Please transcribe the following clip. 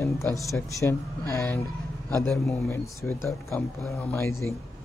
Construction and other movements without compromising.